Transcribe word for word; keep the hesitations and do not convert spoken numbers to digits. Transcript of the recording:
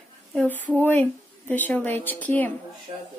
Eu fui, deixei o leite aqui.